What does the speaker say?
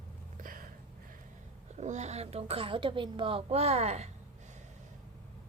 เมื่ออ่านตรงขาวจะเป็นบอกว่า